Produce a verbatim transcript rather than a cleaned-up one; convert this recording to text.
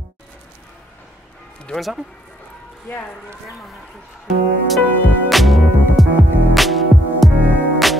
You doing something? Yeah, your grandma messaged you.